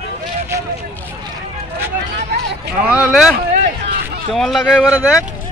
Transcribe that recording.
আমার কেমন লাগে এবারে দেখ।